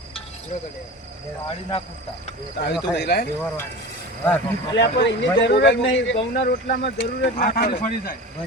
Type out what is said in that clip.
પાડી ના કૂટતા. આવી તો નહીં લાય. એટલે પણ એની જરૂર જ નહીં, ઘઉંના રોટલામાં જરૂર જ ના પડે. આ ખાલી ફરી જાય.